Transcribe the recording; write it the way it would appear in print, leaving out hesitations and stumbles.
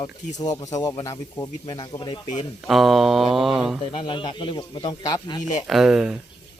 ที่สวอปมาสวอปว่านางเป็นโควิดไหมนางก็ไม่ได้เป็น อ๋อ แต่นั่นหลังจากก็เลยบอกไม่ต้องกลับอยู่นี่แหละ เออ